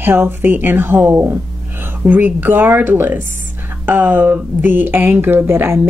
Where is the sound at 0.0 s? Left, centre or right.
Right.